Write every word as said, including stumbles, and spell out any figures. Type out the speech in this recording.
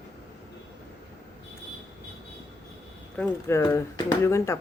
पण glue gun.